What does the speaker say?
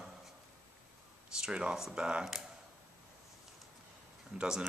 straight off the back and doesn't